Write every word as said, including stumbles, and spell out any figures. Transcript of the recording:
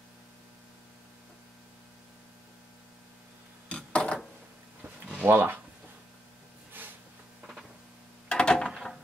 Voila.